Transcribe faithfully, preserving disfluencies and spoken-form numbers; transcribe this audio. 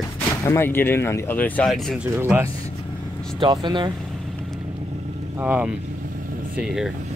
I might get in on the other side since there's less stuff in there. Um, let's see here.